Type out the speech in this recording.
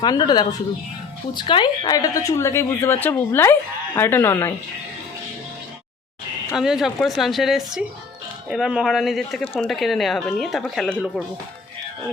কাণ্ডটা দেখো শুধু, পুচকাই, আর এটা তো চুল দেখেই বুঝতে পারছো বুবলাই, আর এটা ননাই। আমিও ঝপ করে স্নান সেরে এসেছি। এবার মহারানীদের থেকে ফোনটা কেড়ে নেওয়া হবে, নিয়ে তারপর খেলাধুলো করবো।